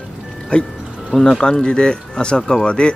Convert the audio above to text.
はい、こんな感じで浅川で。